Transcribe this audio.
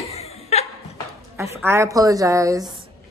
I apologize.